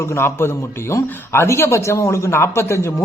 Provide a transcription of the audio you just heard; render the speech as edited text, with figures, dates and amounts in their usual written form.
40 முட்டையும் அதிகபட்சமா உங்களுக்கு 45.